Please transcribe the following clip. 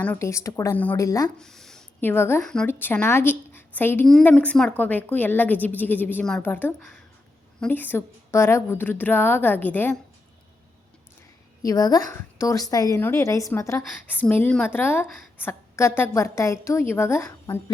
ನಾನು ಟೇಸ್ಟ್ ಕೂಡ ನೋಡಿಲ್ಲ. ಇವಾಗ ನೋಡಿ, ಚೆನ್ನಾಗಿ ಸೈಡಿಂದ ಮಿಕ್ಸ್ ಮಾಡ್ಕೋಬೇಕು, ಎಲ್ಲ ಗಜಿಬಿಜಿ ಗಜಿಬಿಜಿ ಮಾಡಬಾರ್ದು. ನೋಡಿ, ಸೂಪರಾಗಿ ಉದುರುದ್ರಾಗಾಗಿದೆ. ಇವಾಗ ತೋರಿಸ್ತಾ ಇದ್ದೀನಿ ನೋಡಿ, ರೈಸ್ ಮಾತ್ರ ಸ್ಮೆಲ್ ಮಾತ್ರ ಸಖತ್ತಾಗಿ ಬರ್ತಾಯಿತ್ತು. ಇವಾಗ ಒಂದು.